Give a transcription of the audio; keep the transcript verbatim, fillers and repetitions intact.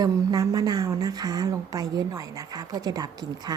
ติมน้ำมะนาวนะคะ ลงไปเยอะหน่อยนะคะ เพื่อจะดับกลิ่นคาว